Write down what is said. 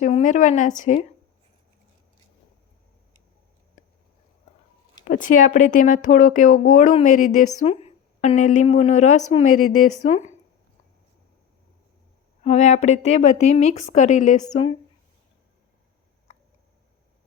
ઉમેરવાના છે. પછી આપણે તેમાં થોડોક એવો ગોળ ઉમેરી દેશું અને લીંબુનો રસ ઉમેરી દેશું. હવે આપણે તે બધી મિક્સ કરી લેશું.